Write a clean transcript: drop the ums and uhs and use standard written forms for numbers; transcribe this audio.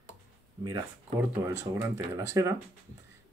Mirad, corto el sobrante de la seda.